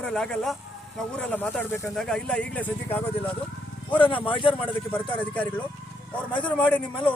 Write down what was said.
ಊರಲ್ಲಿ ಆಗಲ್ಲ, ನಾವು ಊರೆಲ್ಲ ಮಾತಾಡ್ಬೇಕಂದಾಗ, ಇಲ್ಲ, ಈಗಲೇ ಸದ್ಯಕ್ಕೆ ಆಗೋದಿಲ್ಲ, ಅದು ಊರನ್ನು ಮಹಜರ್ ಮಾಡೋದಕ್ಕೆ ಬರ್ತಾರೆ ಅಧಿಕಾರಿಗಳು, ಅವ್ರು ಮಹಜರ್ ಮಾಡಿ ನಿಮ್ಮೆಲ್ಲ.